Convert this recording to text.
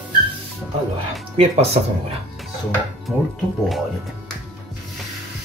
Allora, qui è passata un'ora, sono molto buoni.